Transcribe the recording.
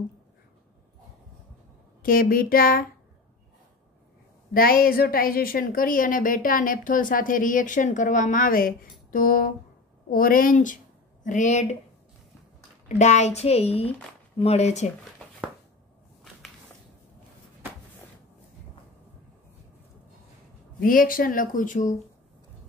કે બીટા ડાયએઝોટાઇઝેશન કરી અને બેટા નેપ્થોલ સાથે રિએક્શન કરવામાં આવે તો ઓરેન્જ રેડ ડાય છે એ મળે છે. રિએક્શન લખું છું.